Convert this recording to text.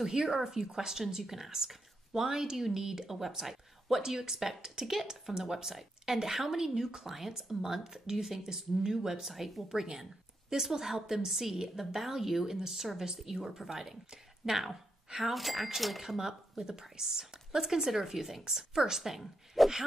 So here are a few questions you can ask. Why do you need a website? What do you expect to get from the website? And how many new clients a month do you think this new website will bring in? This will help them see the value in the service that you are providing. Now, how to actually come up with a price. Let's consider a few things. First thing, how